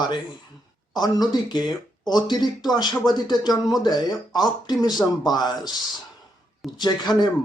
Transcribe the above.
পারে। অন্যদিকে অতিরিক্ত আশাবাদিতা জন্ম দেয় অপটিমিজম বায়াস, যেখানে।